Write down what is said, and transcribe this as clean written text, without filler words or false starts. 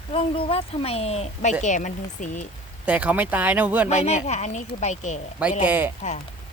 ลองดูว่าทำไมใบแก่มันถึงสี แต่เขาไม่ตายนะเพื่อนใบเนี้ย ไม่ค่ะ อันนี้คือใบแก่ ใบแก่ ค่ะ